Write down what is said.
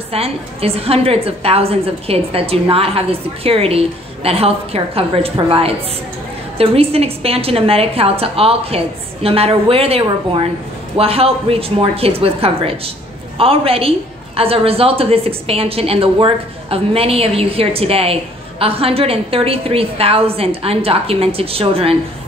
Is hundreds of thousands of kids that do not have the security that healthcare coverage provides. The recent expansion of Medi-Cal to all kids, no matter where they were born, will help reach more kids with coverage. Already, as a result of this expansion and the work of many of you here today, 133,000 undocumented children